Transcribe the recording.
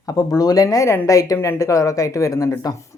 അപ്പോൾ ബ്ലൂവിൽ തന്നെ രണ്ട് ഐറ്റം രണ്ട് കളറൊക്കെ ആയിട്ട് വരുന്നുണ്ട് കേട്ടോ.